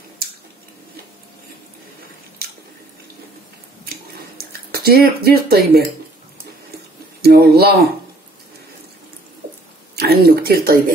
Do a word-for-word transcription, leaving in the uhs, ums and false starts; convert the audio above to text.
كتير كتير طيبة والله، انه كتير طيبة.